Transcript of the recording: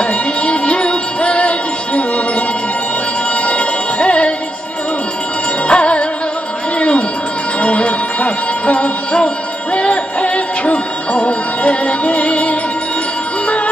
I need you, Peggy Sue. Peggy Sue, I love you. Oh, it's a love so rare and true. Oh, Peggy.